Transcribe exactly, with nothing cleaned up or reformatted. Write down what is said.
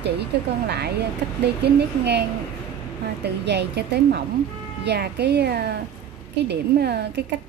Chỉ cho con lại cách đi cái nét ngang từ dày cho tới mỏng và cái cái điểm cái cách.